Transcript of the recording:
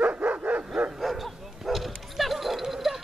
Stop! Stop!